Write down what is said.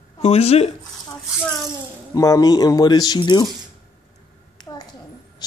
Who is it? That's Mommy. Mommy, and what does she do? Working.